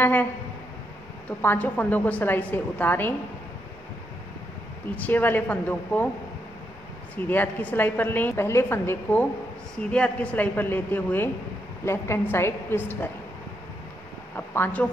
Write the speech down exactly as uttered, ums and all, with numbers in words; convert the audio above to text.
है। तो पांचों फंदों को सिलाई से उतारें, पीछे वाले फंदों को सीधे हाथ की सिलाई पर लें। पहले फंदे को सीधे हाथ की सिलाई पर लेते हुए left hand side twist करें। अब पांचों।